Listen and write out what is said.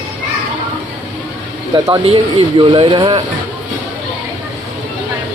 แต่ตอนนี้ยังอิ่มอยู่เลยนะฮะ